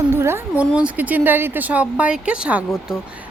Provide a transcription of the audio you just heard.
বন্ধুরা, মুনমুনস কিচেন ডায়েরিতে সবাইকে স্বাগত।